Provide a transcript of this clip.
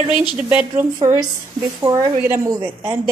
Arrange the bedroom first before we're gonna move it. And